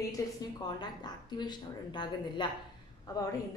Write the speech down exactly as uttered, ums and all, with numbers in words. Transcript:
പ്ലേറ്റ്ലെറ്റ്സിന് contact activation അവിടെ ഉണ്ടാകുന്നില്ല. അപ്പോൾ അവിടെ.